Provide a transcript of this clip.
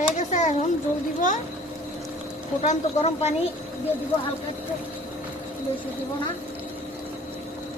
হয়ে গেছে, এখন জল দিব, ফুটান্ত গরম পানি দিয়ে দিব, হালকা একটু, বেশি দিব না।